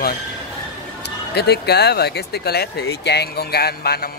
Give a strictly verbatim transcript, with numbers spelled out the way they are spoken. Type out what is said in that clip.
Cái thiết kế về cái sticker led thì y chang con Galant ba năm.